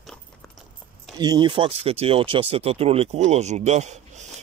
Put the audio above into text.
И не факт, кстати, я вот сейчас этот ролик выложу, да.